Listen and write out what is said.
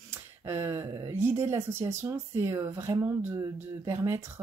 L'idée de l'association, c'est vraiment de permettre